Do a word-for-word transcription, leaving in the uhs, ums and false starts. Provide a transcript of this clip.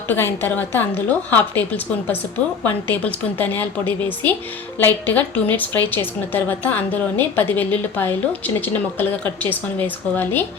అయిన తర్వాత అందులో half table spoon పసుపు, one table spoon ధనియాల పొడి వేసి లైట్గా two minutes fry చేసుకున్న తర్వాత అందులోనే పది వెల్లుల్లిపాయలు చిన్న చిన్న ముక్కలుగా కట్ చేసుకొని వేసుకోవాలి.